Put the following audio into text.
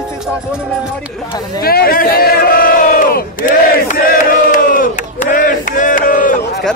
Cê salvou no Memory Card. Terceiro! Terceiro! Terceiro! Os caras.